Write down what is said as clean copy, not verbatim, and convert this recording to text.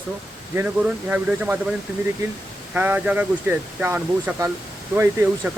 जेणेकरून ह्या व्हिडिओच्या माध्यमातून तुम्ही देखील ह्या ज्या काही गोष्टी आहेत त्या अनुभवू शकाल किंवा इथे येऊ शकाल.